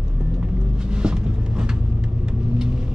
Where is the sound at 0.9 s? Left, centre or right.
Centre.